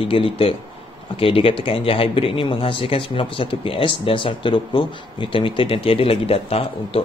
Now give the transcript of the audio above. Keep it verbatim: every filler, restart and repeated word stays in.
tiga liter. Okey, dikatakan enjin hybrid ni menghasilkan sembilan puluh satu P S dan seratus dua puluh Newton meter dan tiada lagi data untuk.